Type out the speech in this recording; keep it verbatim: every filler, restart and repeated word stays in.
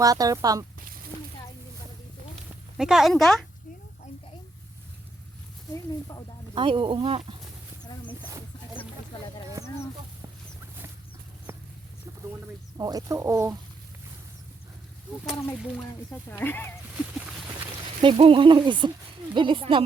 Water pump. May kain din pala dito. Oh. May kain ka? Ayun, oh, kain-kain. Ayun, ayun pa. Oh, dami. Ay, oo nga. Parang may sa sakit ng mais pala talaga. Ano? Oh, ito oh. Parang may bunga ng isa, char. May bunga ng isa. Bilis na.